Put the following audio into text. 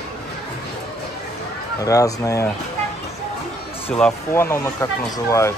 Разные ксилофоны, ну как называют.